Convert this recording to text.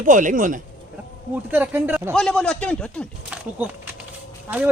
പോലെ ഇങ്ങ് വന്നേ. കൂട്ടി തിരക്കണ്ട. പോലെ പോലെ, ഒറ്റ മിനിറ്റ്, ഒറ്റ മിനിറ്റ്. പൊക്കോ.